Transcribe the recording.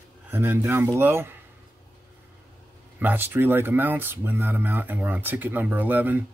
And then down below, match three like amounts, win that amount, and we're on ticket number 11.